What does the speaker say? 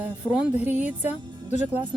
Фронт гріється. Дуже класно.